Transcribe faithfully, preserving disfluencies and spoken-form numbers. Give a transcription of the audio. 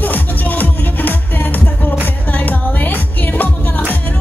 がちょうど良くなってきた頃、携帯がレンギン、ママからメール。